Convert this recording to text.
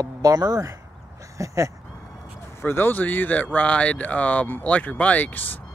Bummer. For those of you that ride electric bikes,